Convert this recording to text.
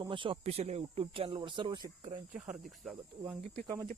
सोमाशी official YouTube चॅनलवर सर्व शेतकऱ्यांचे हार्दिक स्वागत. वांगी पिकामध्ये.